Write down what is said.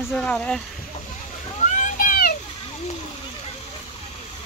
नजर आ रहा है।